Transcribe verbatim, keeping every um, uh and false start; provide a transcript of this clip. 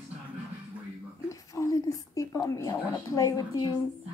You're falling asleep on me. I want to play with you.